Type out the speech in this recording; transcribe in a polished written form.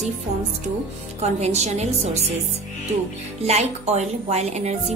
Forms to conventional sources. 2. Like oil, while energy